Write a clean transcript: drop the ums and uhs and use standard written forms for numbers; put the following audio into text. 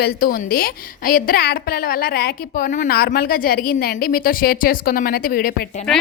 వెళ్తూ ఉంది. ఇద్దరు ఆడపిల్లల వల్ల రాఖీ పౌర్ణమి నార్మల్గా జరిగిందండి. మీతో షేర్ చేసుకుందామని అయితే వీడియో పెట్టాను.